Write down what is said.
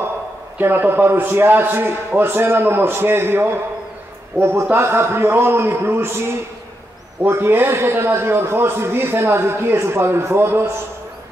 Και να το παρουσιάσει ως ένα νομοσχέδιο όπου τάχα πληρώνουν οι πλούσιοι, ότι έρχεται να διορθώσει δίθεν αδικίες του παρελθόντος.